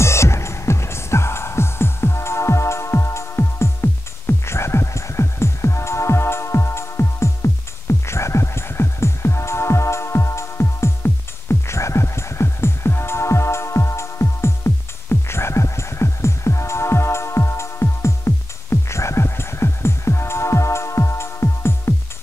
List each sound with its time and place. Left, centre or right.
0.0 s music: left